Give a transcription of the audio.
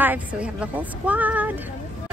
So we have the whole squad.